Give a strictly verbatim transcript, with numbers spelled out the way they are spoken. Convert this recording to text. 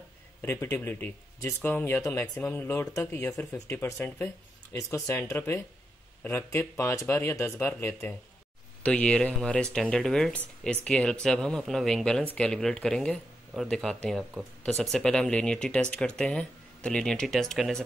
Repeatability, जिसको हम या तो मैक्सिमम लोड तक या फिर फिफ्टी परसेंट पे इसको सेंटर पे रख के पाँच बार या दस बार लेते हैं। तो ये रहे हमारे स्टैंडर्ड वेट्स। इसकी हेल्प से अब हम अपना weighing balance calibrate करेंगे और दिखाते हैं आपको। तो सबसे पहले हम लीनियरिटी टेस्ट करते हैं। तो लीनियरिटी टेस्ट करने से।